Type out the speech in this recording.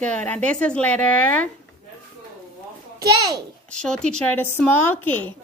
Good. And this is letter K. Show teacher the small k.